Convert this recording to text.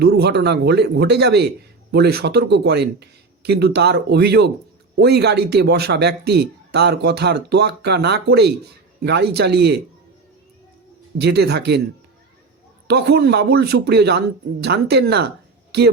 দুর্ঘটনা ঘটে যাবে বলে সতর্ক করেন। কিন্তু তার অভিযোগ, ওই গাড়িতে বসা ব্যক্তি তার কথার তোয়াক্কা না করেই গাড়ি চালিয়ে যেতে থাকেন। তখন বাবুল সুপ্রিয় জানতেন না কে।